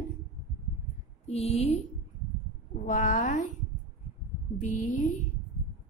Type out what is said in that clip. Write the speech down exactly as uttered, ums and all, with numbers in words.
E Y B.